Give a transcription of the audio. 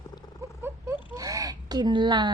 กินลา